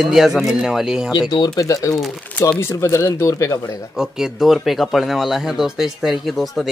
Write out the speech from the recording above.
बिंदिया सब मिलने वाली है यहाँ पे। ये 2 रुपये 24 रुपये दर्जन, 2 रुपये का पड़ेगा। ओके, 2 रुपये का पड़ने वाला है दोस्तों। इस तरीके दोस्तों।